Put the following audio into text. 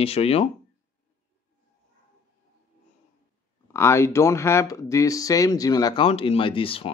Show you. I don't have the same Gmail account in my this phone.